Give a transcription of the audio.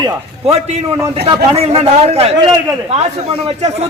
போட்டின்னு ஒண்ணு வந்துட்டா பணம் இல்லைன்னா நல்லா இருக்காது. நல்லா இருக்காது. காசு பணம் வச்சா.